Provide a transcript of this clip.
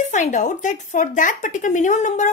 Find out that for that particular minimum number